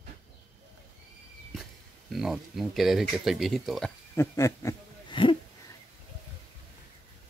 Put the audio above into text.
No, no quiere decir que estoy viejito, ¿verdad?